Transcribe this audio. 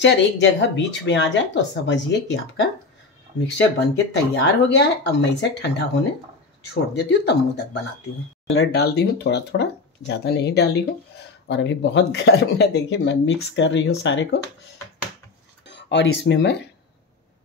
Mixture एक जगह बीच में आ जाए तो समझिए कि आपका मिक्सचर बन के तैयार हो गया है। अब मैं इसे ठंडा होने छोड़ देती हूँ, तब मोदक बनाती हूँ। कलर डाल दी हूँ थोड़ा थोड़ा, ज़्यादा नहीं डाली हूँ। और अभी बहुत गर्म है, देखिए मैं मिक्स कर रही हूँ सारे को। और इसमें मैं